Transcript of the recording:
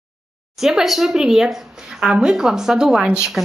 Всем большой привет! А мы к вам с одуванчиками.